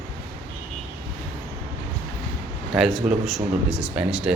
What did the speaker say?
টাইলসগুলো খুব সুন্দর দিয়েছে, স্প্যানিশ টাইলস।